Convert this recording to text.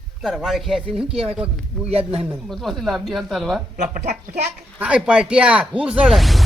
તરવાળ ખેંચીને શું કહેવાય, કોઈ યાદ નહીં મને. બધું લાંબી હાલ તલવાર. પેલા પટાક પટાક. હા, એ પાટિયા હુર સડે.